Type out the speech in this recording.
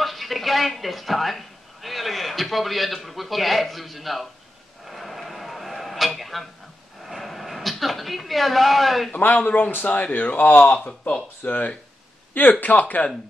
Lost you the game this time. You probably end up. We'll probably end up losing now. I'll get hammered now. Leave me alone. Am I on the wrong side here? Oh, for fuck's sake. You cockend!